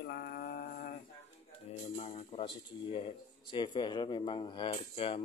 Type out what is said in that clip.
Memang akurasi di CV memang harga.